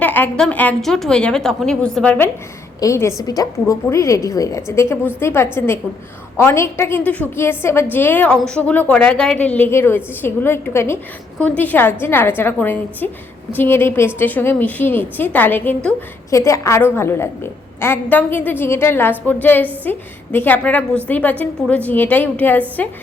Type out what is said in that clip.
একদম একজোট হয়ে যাবে, তখনই বুঝতে পারবেন এই রেসিপিটা পুরোপুরি রেডি হয়ে গেছে। দেখে বুঝতেই পারছেন, দেখুন অনেকটা কিন্তু শুকিয়ে এসছে। এবার যে অংশগুলো কড়ার গায়ে লেগে রয়েছে সেগুলো একটুখানি খুন্তির সাহায্যে নাড়াচাড়া করে নিচ্ছি, ঝিঙের এই পেস্টের সঙ্গে মিশিয়ে নিচ্ছি, তাহলে কিন্তু খেতে আরও ভালো লাগবে। একদম কিন্তু ঝিঙেটার লাস্ট পর্যায়ে এসেছি, দেখে আপনারা বুঝতেই পারছেন পুরো ঝিঙেটাই উঠে আসছে।